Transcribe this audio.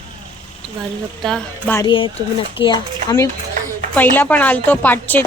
तुम्ही शकता, भारी आहे, तुम्ही नक्की या. आम्ही पहिला पण आलतो पाटचे.